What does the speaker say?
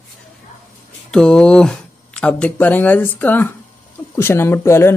तो आप देख पा रहे हैं गाइस इसका क्वेश्चन नंबर 12 है।